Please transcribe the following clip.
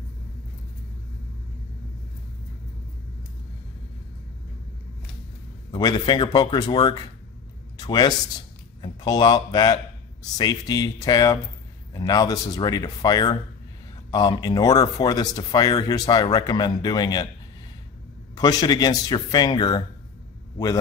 The way the finger pokers work, twist and pull out that safety tab, and now this is ready to fire. In order for this to fire, here's how I recommend doing it. Push it against your finger with